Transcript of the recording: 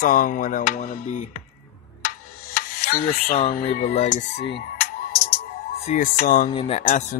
Song what I wanna be. See a song leave a legacy. See a song in the astronaut.